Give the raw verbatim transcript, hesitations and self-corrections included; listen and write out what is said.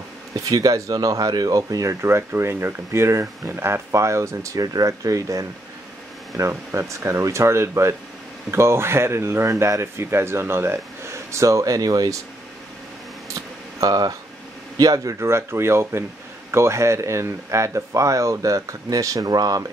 If you guys don't know how to open your directory in your computer and add files into your directory, then you know that's kind of retarded, but go ahead and learn that if you guys don't know that. So anyways, uh, you have your directory open. Go ahead and add the file, the Cognition ROM.